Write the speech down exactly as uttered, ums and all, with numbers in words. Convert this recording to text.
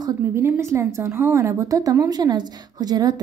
خود می‌بینیم، مثل انسان ها و نباتات، تمامشان از حجرات.